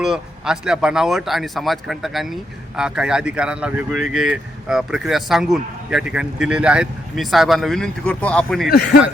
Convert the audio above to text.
असल्या बनावट आणि समाजकंटकांनी काही अधिकाऱ्यांना वेगवेगळे प्रक्रिया सांगून या ठिकाणी दिलेल्या आहेत. मी साहेबांना विनंती करतो, आपण.